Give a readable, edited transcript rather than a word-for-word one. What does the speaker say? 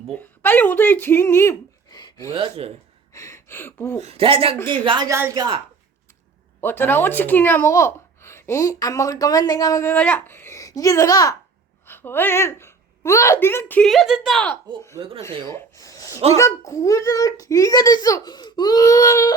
뭐 빨리 오세요, 개인님. 뭐야 쟤? 뭐 대장님 야야야. 어쩌라고? 치킨이나 먹어. 이 안 먹을 거면 내가 먹을 거야. 이게 내가 와, 내가 개가 됐다. 어, 왜 그러세요? 내가 고자가 개가 됐어. 우와.